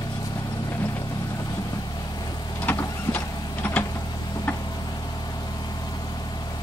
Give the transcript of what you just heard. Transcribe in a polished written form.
(no speech)